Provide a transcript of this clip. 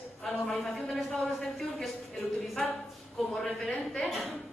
La normalización del estado de excepción, que es el utilizar como referente.